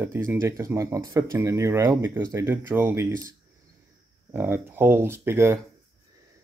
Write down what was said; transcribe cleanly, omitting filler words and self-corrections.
That these injectors might not fit in the new rail because they did drill these holes bigger.